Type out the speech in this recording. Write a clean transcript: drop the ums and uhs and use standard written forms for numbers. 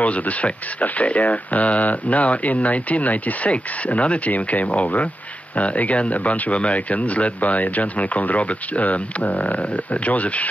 Of the Sphinx. That's it, yeah. Now, in 1996, another team came over. Again, a bunch of Americans led by a gentleman called Joseph.